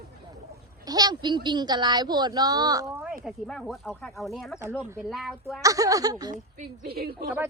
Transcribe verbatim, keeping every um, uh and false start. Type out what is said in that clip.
แห้งปิงปิงกะลายโพดเนาะ โอ้ยกะสิมาหดเอาคักเอาเนี่ยมันก็ล่มเป็นลาวตัวลูกเอ้ย ปิงปิง ก็บ่